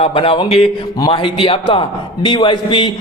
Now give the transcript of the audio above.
બનાવ અંગે માહિતી આપતા ડીવાયએસપી.